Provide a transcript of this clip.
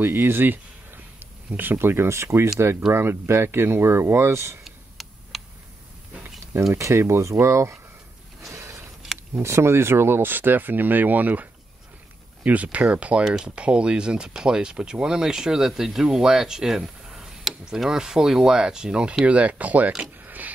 Easy. I'm simply going to squeeze that grommet back in where it was, and the cable as well. And some of these are a little stiff, and you may want to use a pair of pliers to pull these into place, but you want to make sure that they do latch in. If they aren't fully latched, you don't hear that click.